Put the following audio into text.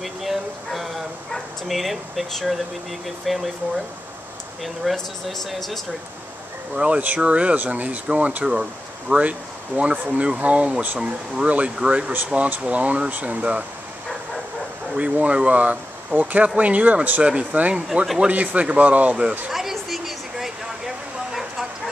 Weekend to meet him, make sure that we'd be a good family for him, and the rest, as they say, is history. Well, it sure is, and he's going to a great, wonderful new home with some really great, responsible owners, and we want to, well, Kathleen, you haven't said anything. What do you think about all this? I just think he's a great dog. Everyone we've talked about.